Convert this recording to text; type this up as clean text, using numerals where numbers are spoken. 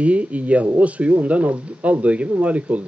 iyyahu. O suyu ondan aldığı gibi malik oldu.